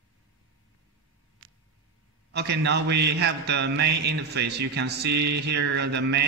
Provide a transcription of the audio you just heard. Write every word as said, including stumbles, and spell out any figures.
Okay, now we have the main interface. You can see here the main.